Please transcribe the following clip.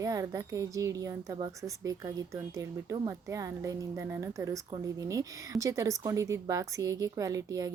ಅರ್ಧ KG ಹಿಡಿಯೋಂಥ boxes ಬೇಕಾಗಿತ್ತು ಅಂತೇಳ್ಬಿಟ್ಟು ಮತ್ತೆ ಆನ್ಲೈನಿಂದ ನಾನು ತರಿಸ್ಕೊಂಡಿದ್ದೀನಿ. ಮುಂಚೆ ತರಿಸ್ಕೊಂಡಿದ್ದಿದ್ದು ಬಾಕ್ಸ್ ಹೇಗೆ ಕ್ವಾಲಿಟಿಯಾಗಿ.